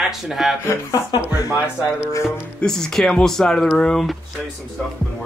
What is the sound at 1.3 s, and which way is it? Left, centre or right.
Speech, left.